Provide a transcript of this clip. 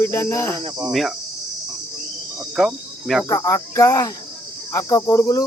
బిడ్డన్న. మీ అక్క, మీ అక్క. ఒక అక్క, అక్క కొడుకులు.